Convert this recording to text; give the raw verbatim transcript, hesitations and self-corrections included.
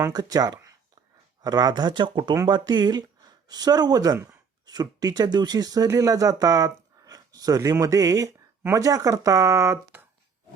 क्रमांक चार, राधाच्या कुटुंबातील सर्वजण सुट्टीच्या दिवशी सहलीला जातात. सहलीमध्ये मजा करतात.